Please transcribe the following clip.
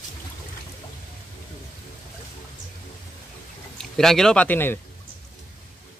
Pirang kilo patine?